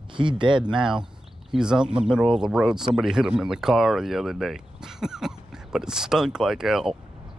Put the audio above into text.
He dead now. He's out in the middle of the road. Somebody hit him in the car the other day. But it stunk like hell.